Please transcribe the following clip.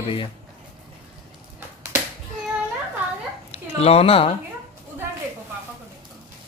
रही है। खिलौना। उधर देखो, पापा को देखो।